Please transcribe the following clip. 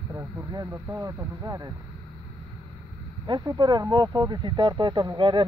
Transcurriendo todos estos lugares. Es súper hermoso visitar todos estos lugares.